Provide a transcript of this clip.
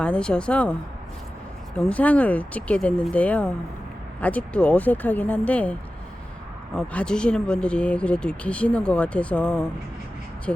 많으셔서 영상을 찍게 됐는데요. 아직도 어색하긴 한데 봐주시는 분들이 그래도 계시는 것 같아서.